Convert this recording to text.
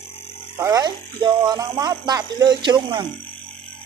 ហើយយកអាហ្នឹងមកដាក់ពីលើជ្រុងហ្នឹង។